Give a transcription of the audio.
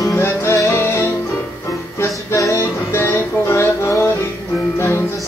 That name. Yesterday, today, forever, he remains the